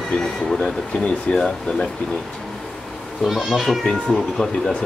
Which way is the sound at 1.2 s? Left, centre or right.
Centre.